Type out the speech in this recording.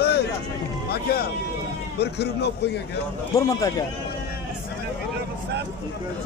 Aka, bir kiribni olib qo'ying aka. Bir minut aka.